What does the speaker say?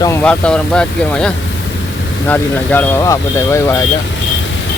વાતાવરણ ભાઈ અત્યારમાં છે નારિયેળના ઝાડવા આ બધા વાવ્યા છે.